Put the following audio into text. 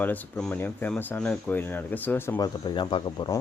பாலசுப்ரமணியம் ஃபேமஸான கோயில் நடக்க சிவசம்பவத்தை பற்றி தான் பார்க்க போகிறோம்.